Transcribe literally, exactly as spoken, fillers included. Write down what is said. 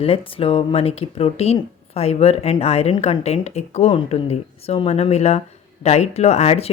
మిల్లెట్స్లో మనకి protein, fibre and iron content ఎక్కువ ఉంటుంది. సో మనం ఇలా డైట్లో యాడ్.